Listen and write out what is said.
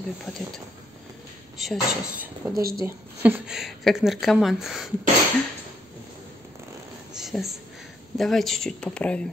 Под это. Сейчас, сейчас, подожди. Как наркоман. Сейчас. Давай чуть-чуть поправим.